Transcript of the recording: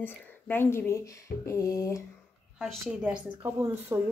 Ben gibi haşlayıversiniz. Kabuğunu soyup.